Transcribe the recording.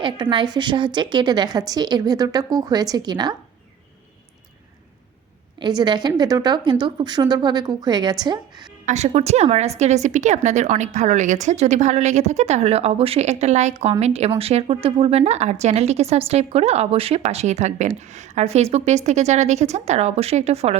একটা নাইফের সাহায্যে কেটে দেখাচ্ছি এর ভেতরটা কুক হয়েছে কিনা। এই যে দেখেন, ভেতরটাও কিন্তু খুব সুন্দরভাবে কুক হয়ে গেছে। আশা করছি আমার আজকের রেসিপিটি আপনাদের অনেক ভালো লেগেছে। যদি ভালো লেগে থাকে তাহলে অবশ্যই একটা লাইক, কমেন্ট এবং শেয়ার করতে ভুলবেন না। আর চ্যানেলটিকে সাবস্ক্রাইব করে অবশ্যই পাশেই থাকবেন। আর ফেসবুক পেজ থেকে যারা দেখেছেন তারা অবশ্যই একটা ফলো।